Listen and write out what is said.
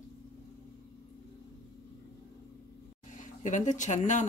இது வந்து சன்னா.